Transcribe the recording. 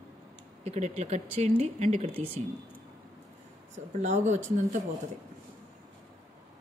ఇక్కడ ఇట్లా కట్ చేయండి అండ్ ఇక్కడ తీసేయండి. సో ఇప్పుడు లావుగా వచ్చిందంతా పోతుంది.